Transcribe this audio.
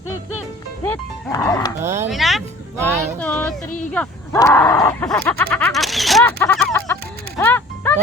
Sit, sit, sit. One. Okay na? 1, 2, 3, go.